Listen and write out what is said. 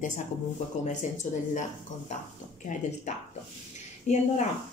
Intesa comunque come senso del contatto, ok? Del tatto. E allora.